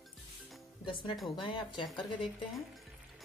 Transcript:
10 minute हो गए हैं, आप चेक करके देखते हैं।